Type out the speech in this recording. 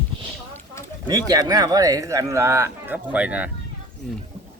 หนีจากหน้าบ่ได้คือกันล่ะกับข่อยน่ะ อืม